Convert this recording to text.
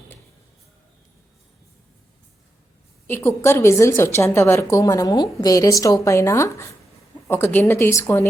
ఈ cooker whistles వచ్చేంత వరకు మనము వేరే స్టవ్ పైన ఒక గిన్నె తీసుకొని.